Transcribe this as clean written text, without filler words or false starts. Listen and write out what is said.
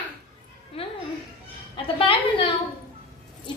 आता बाय म्हणाव.